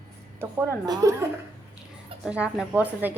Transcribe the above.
তো করো না। তো আপনি পড়ছে।